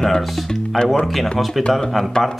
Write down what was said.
Nurse. I work in a hospital and part